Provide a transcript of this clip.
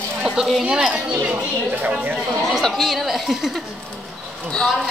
โทรศัพท์ตัวเองนั่นแหละ แถวเนี้ย โทรศัพท์พี่นั่นแหละ ร้อน